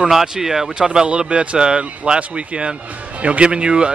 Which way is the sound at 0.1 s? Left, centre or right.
Centre.